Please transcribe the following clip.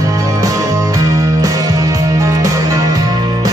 Try natin.